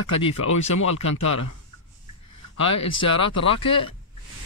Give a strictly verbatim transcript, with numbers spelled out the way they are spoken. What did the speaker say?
قديفة أو يسموه الكانتارا. هاي السيارات الراقية.